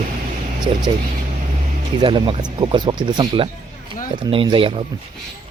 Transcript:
चर्चा आहे. ही झालं मग कोकर्स वॉक तिथं संपला. आता नवीन जागी आलो आपण.